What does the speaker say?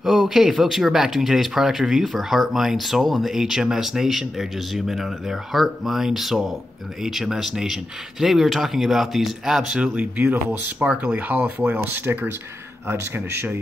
Okay, folks, you are back doing today's product review for Heart, Mind, Soul in the HMS Nation. There, just zoom in on it there. Heart, Mind, Soul in the HMS Nation. Today we are talking about these absolutely beautiful, sparkly holofoil stickers. Just kind of show you.